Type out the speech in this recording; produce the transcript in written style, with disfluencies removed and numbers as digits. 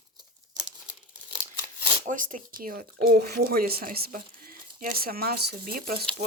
Ось такі от. Ого, я сама собі.